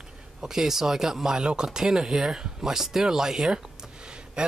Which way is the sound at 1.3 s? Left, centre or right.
Right.